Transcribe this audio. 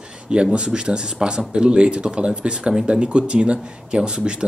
E algumas substâncias passam pelo leite. Eu estou falando especificamente da nicotina, que é uma substância.